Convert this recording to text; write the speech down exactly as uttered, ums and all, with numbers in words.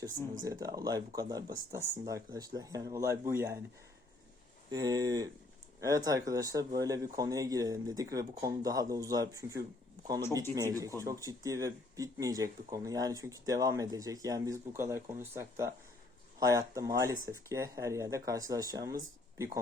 Hı. Ya da olay bu kadar basit aslında arkadaşlar. Yani olay bu yani. Ee, evet arkadaşlar, böyle bir konuya girelim dedik ve bu konu daha da uzar çünkü bu konu Çok ciddi bir bitmeyecek. konu. Çok ciddi ve bitmeyecek bir konu. Yani çünkü devam edecek. Yani biz bu kadar konuşsak da hayatta maalesef ki her yerde karşılaşacağımız bir konu.